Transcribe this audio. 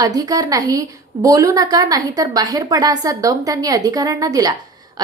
अधिकार नाही, बोलू नका नाहीतर बाहेर पडा असा दम त्यांनी अधिकाऱ्यांना दिला.